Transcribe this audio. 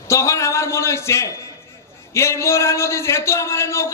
তখন আমার মনে হয়েছে এই মরা নদী যেহেতু আমার নৌকা।